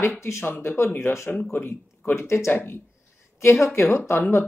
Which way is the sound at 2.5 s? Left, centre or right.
Left.